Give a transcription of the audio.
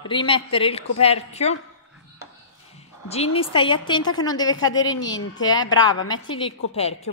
Rimettere il coperchio. Ginny, stai attenta che non deve cadere niente, eh. Brava, mettili il coperchio.